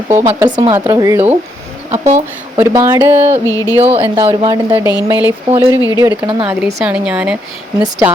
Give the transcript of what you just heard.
ഇപ്പോൾ മക്കൾസ് മാത്രമേ ഉള്ളൂ. അപ്പോൾ ഒരുപാട് video ഒരുപാട് day in my life പോലെ ഒരു വീഡിയോ എടുക്കണം എന്ന് ആഗ്രഹിച്ചാണ് ഞാൻ ഇന്ന്.